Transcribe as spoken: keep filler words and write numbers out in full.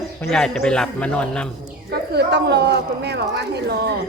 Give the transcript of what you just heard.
คุณยายจะไปรับมานอนนำ ก็คือต้องรอคุณแม่บอกว่าให้รอ